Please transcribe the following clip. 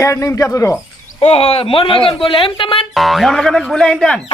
હેડ નહીં એમ કહેતો હતો. ઓહો, મોન વગર બોલે એમ તમાન? મોન વગર જ બોલે તાન.